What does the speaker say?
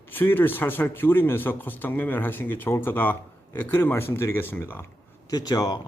주의를 살살 기울이면서 코스닥 매매를 하시는 게 좋을 거다. 예, 그래 말씀드리겠습니다. 됐죠?